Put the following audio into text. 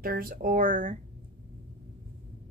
Or.